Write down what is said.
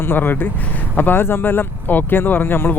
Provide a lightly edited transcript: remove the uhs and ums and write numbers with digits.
എന്ന് പറഞ്ഞിട്ട്. അപ്പോൾ ആ ഒരു സംഭവം എല്ലാം ഓക്കെ എന്ന് പറഞ്ഞ് നമ്മൾ.